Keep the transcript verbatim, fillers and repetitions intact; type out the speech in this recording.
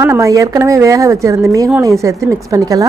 நம்ம ஏற்கனவே வேக வச்சிருந்த மீகோனையும் சேர்த்து மிக்ஸ் பண்ணிக்கலாம்.